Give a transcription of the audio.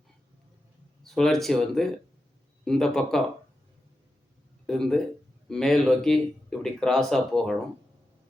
சுழற்சி வந்து இந்த பக்கம் இருந்து மேல் நோக்கி இப்படி கிராஸாக போகணும்.